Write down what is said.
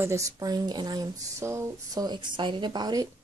For the spring, and I am so, so excited about it.